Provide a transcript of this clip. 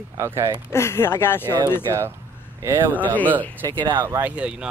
Okay. I got you on this one. There we go. Look, check it out right here. You know.